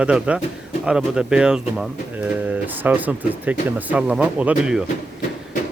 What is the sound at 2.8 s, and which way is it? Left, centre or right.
Speech, centre.